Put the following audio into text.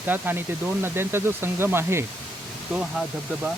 आणि ते दोन नद्यांचा जो संगम आहे तो हा धबधबा.